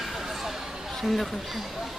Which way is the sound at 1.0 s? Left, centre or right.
Centre.